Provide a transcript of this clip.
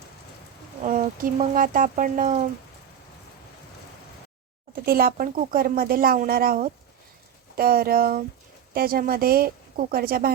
की मग आता तिला आपण कुकरमध्ये लावणार आहोत. तर त्याच्यामध्ये कुकरच्या.